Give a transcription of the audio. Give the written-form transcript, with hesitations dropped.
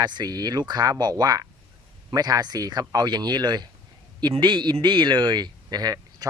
สีลูกค้าบอกว่า ไม่ทาสีครับเอาอย่างนี้เลย อินดี้อินดี้เลยนะฮะช